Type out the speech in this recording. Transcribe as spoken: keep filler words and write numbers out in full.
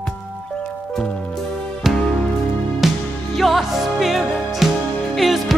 Your spirit is.